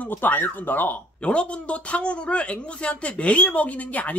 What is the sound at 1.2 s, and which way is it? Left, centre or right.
Speech, left.